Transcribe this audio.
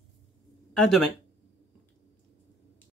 À demain.